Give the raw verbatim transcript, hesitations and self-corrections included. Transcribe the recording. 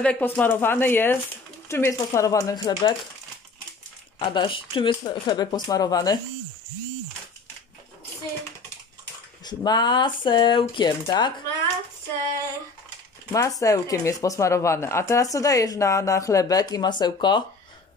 Chlebek posmarowany jest... Czym jest posmarowany chlebek? Adaś, czym jest chlebek posmarowany? Masełkiem, tak? Mase. Masełkiem jest posmarowany. A teraz co dajesz na, na chlebek i masełko?